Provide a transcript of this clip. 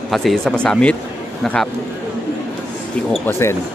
ภาษีสรรพสามิตนะครับ อีก 6%